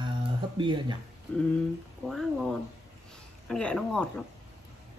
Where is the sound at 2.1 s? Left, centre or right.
Centre.